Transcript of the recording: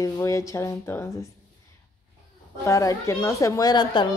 Voy a echar entonces para que no se mueran tan.